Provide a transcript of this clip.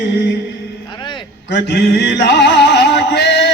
कधी लागे.